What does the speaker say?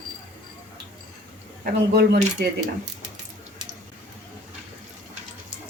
এবং গোলমরিচ দিয়ে দিলাম।